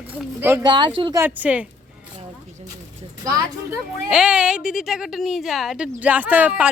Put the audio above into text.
ওর গা চুলকাচ্ছে। এই দিদিটাকে একটু নিয়ে যা, একটু রাস্তা।